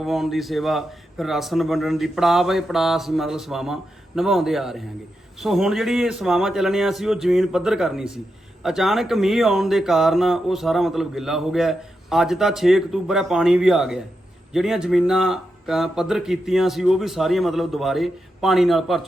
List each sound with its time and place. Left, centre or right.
0.0 s speech: centre